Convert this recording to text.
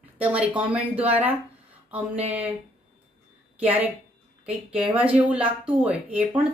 તમારી કોમેન્ટ દ્વારા અમને ક્યારેક કંઈક કહેવા જેવું લાગતું હોય એ પણ.